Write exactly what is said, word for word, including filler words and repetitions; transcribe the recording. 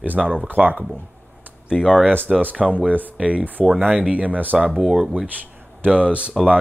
is not overclockable. The R S does come with a four ninety M S I board, which does allow